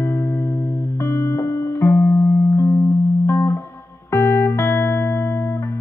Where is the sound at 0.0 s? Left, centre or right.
Left.